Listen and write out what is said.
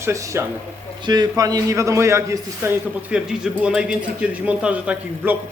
Przez ścianę. Czy panie nie wiadomo jak jesteś w stanie to potwierdzić, że było najwięcej kiedyś montaży takich w bloku?